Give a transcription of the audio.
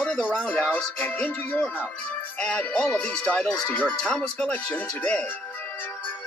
Of the roundhouse and into your house. Add all of these titles to your Thomas collection today.